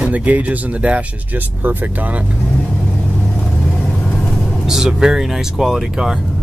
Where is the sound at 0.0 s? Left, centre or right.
Right.